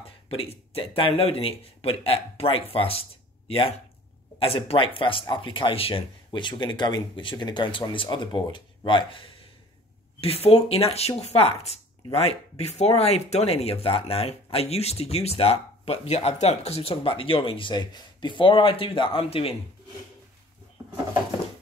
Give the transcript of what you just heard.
But it's downloading it, but at breakfast, yeah, as a breakfast application, which we're going to go into on this other board, right? Before, in actual fact, right, before I've done any of that now, I used to use that, but yeah, I don't, because we're talking about the urine, you see. Before I do that, I'm doing.